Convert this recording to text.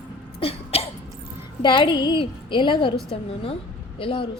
Daddy ఎలా అరుస్తాడు నాన్న? ఎలా అరుస్తాడు?